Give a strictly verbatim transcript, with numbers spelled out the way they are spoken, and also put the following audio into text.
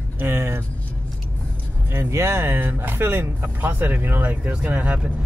And and yeah, and I feeling a positive, you know, like there's gonna happen.